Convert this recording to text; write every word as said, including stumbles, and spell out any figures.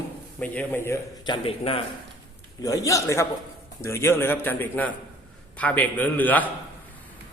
ไม่เยอะไม่เยอะจานเบรกหน้า เหลือเยอะเลยครับ เหลือเยอะเลยครับจานเบรกหน้า ผ้าเบรกเหลือเหลือ